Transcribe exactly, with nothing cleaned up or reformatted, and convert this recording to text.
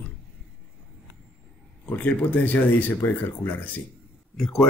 Cualquier potencia de I se puede calcular así. Recuerden.